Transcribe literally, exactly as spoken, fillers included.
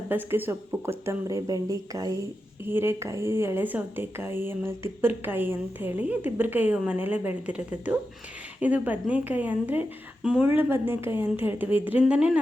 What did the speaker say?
ಸಬ್ಬಸಿಗೆ ಸೊಪ್ಪು, ಕೊತ್ತಂಬರಿ, ಬೆಂಡೆಕಾಯಿ, ಹೀರೆಕಾಯಿ, ಎಳೆ ಸೌತೆಕಾಯಿ, ಆಮೇಲೆ ತಿಪ್ಪರ್ಕಾಯಿ ಅಂಥೇಳಿ. ತಿಪ್ಪರ್ಕಾಯಿ ಮನೆಯಲ್ಲೇ ಬೆಳೆದಿರೋದದು. ಇದು ಬದನೆಕಾಯಿ ಅಂದರೆ ಮುಳ್ಳು ಬದನೆಕಾಯಿ ಅಂತ ಹೇಳ್ತೀವಿ. ಇದರಿಂದನೇ.